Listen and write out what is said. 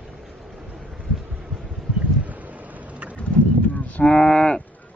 Is that?